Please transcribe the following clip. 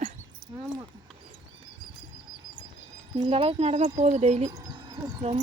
ஆமாம். இந்த அளவுக்கு நடந்தால் போதும் டெய்லி. ரொம்ப.